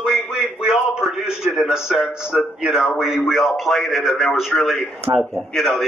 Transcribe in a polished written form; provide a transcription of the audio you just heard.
We all produced it in a sense that, you know, we all played it, and there was really, you know, the